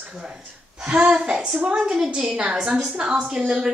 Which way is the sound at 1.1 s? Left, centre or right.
Centre.